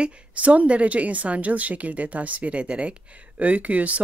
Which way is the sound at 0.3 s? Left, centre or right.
Right.